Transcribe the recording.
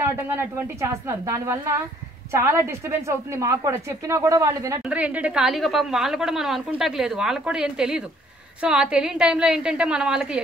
అవటం కానీ అటువంటి చేస్తున్నారు. దానివల్ల చాలా డిస్టర్బెన్స్ అవుతుంది మాకు కూడా. చెప్పినా కూడా వాళ్ళు వినట్టు. ఏంటంటే ఖాళీగా పాపం వాళ్ళు కూడా మనం అనుకుంటాక లేదు, వాళ్ళకు కూడా ఏం తెలియదు. సో ఆ తెలియని టైంలో ఏంటంటే మనం వాళ్ళకి.